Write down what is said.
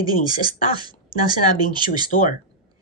Denise sa staff ng sinabing shoe store.